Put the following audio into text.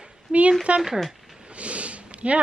Me and Thumper. Yeah.